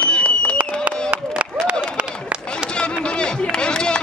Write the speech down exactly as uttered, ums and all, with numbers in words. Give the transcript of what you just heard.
хоёр зуун арван дөрөв, хоёр зуун.